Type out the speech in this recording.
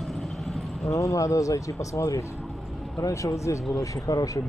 Ну, надо зайти посмотреть. Раньше вот здесь был очень хороший.